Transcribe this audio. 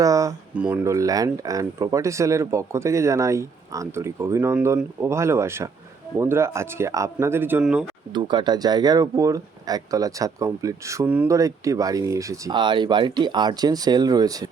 Mondal land and property সেলের পক্ষ থেকে জানাই আন্তরিক অভিনন্দন ও ভালোবাসা। বন্ধুরা, আজকে আপনাদের জন্য দু কাটা জায়গার ওপর একতলা ছাদ কমপ্লিট সুন্দর একটি বাড়ি নিয়ে এসেছি। আর এই বাড়িটি আর্জেন্ট সেল রয়েছে।